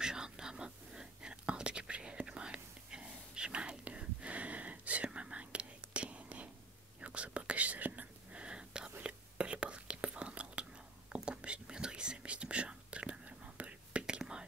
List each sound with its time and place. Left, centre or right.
0.0 s whispering: centre